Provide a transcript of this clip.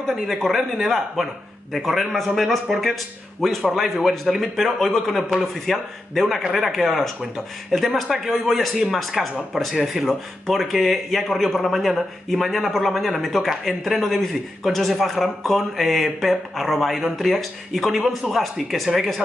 Ni de correr ni nada. Bueno, de correr más o menos porque Wings for Life y Where is the Limit, pero hoy voy con el polo oficial de una carrera que ahora os cuento. El tema está que hoy voy así más casual, por así decirlo, porque ya he corrido por la mañana y mañana por la mañana me toca entreno de bici con Joseph Ajram, con Pep, @IronTriax, y con Ivonne Zugasti, que se ve que es